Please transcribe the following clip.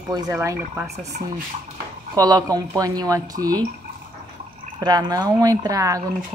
Depois ela ainda passa assim, coloca um paninho aqui pra não entrar água no